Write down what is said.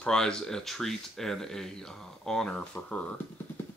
Prize, a treat, and a honor for her.